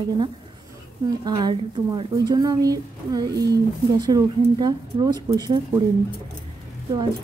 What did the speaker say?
লাগে না। আর তোমার ওই জন্য আমি এই গ্যাসের ওভেনটা রোজ পরিষ্কার করে নিই। তো আজ।